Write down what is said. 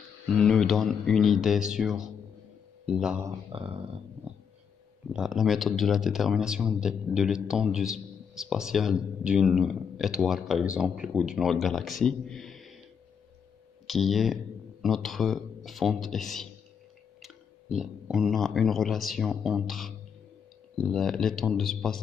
Nous donne une idée sur la méthode de la détermination de l'étendue spatiale d'une étoile par exemple ou d'une galaxie, qui est notre fonte ici. On a une relation entre l'étendue.